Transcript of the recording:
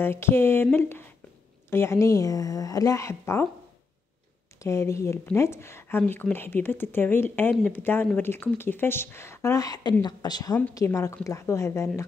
كامل يعني على حبه. هذه هي البنات، هام لكم الحبيبات تاعي. الآن نبدا نوريكم كيفاش راح ننقشهم. كيما راكم تلاحظوا هذا.